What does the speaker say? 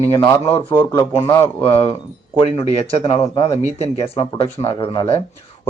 நீங்கள் நார்மலாக ஒரு ஃப்ளோருக்குள்ளே போனால் கோழியினுடைய எச்சத்தினால வந்து அந்த மீத்தேன் கேஸ்லாம் ப்ரொடக்ஷன் ஆகிறதுனால.